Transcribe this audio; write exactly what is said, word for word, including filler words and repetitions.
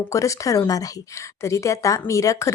लवकरच ठरवणार आहे. तरी ते आता मीरा खरं.